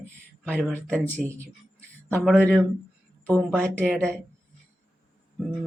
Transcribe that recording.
പരിവർത്തനം ചെയ്യിക്കും. നമ്മളൊരു പൂമ്പാറ്റയുടെ.